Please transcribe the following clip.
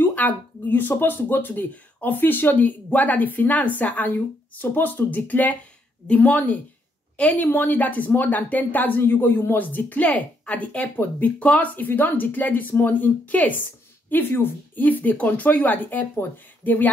You're supposed to go to the official, the Guardia di Finanza, and you supposed to declare the money. Any money that is more than 10,000 euro, you must declare at the airport, because if you don't declare this money, in case if they control you at the airport, they will.